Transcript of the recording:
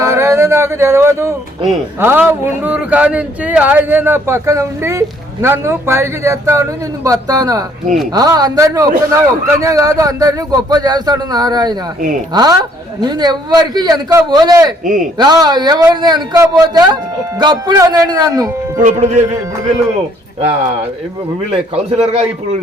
నారాయణ నాకు తెలియదు. ఉండూరు కానించి ఆయనే నా పక్కన ఉండి నన్ను పైకి తెస్తాడు, నిన్ను బతానా. అందరినీ ఒక్కనే కాదు, అందరినీ గొప్ప చేస్తాడు నారాయణ. నేను ఎవ్వరికి వెనక పోలే. ఎవరిని వెనక పోతే గప్పుడు అన్నాడు నన్ను. ఇప్పుడు వీళ్ళు కౌన్సిలర్ గా ఇప్పుడు.